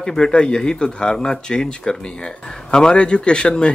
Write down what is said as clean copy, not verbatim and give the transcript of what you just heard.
कि बेटा यही तो धारणा चेंज करनी है। हमारे एजुकेशन में।